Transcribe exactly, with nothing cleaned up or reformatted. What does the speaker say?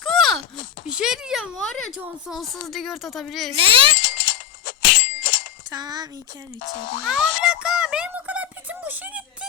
Bir şey diyeceğim var ya, çok sonsuz digört atabiliriz. Ne? Tamam İlker içeri. Aa, bir dakika, benim o kadar petim boşa gitti.